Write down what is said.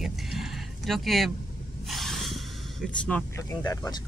जो कि it's not looking that much.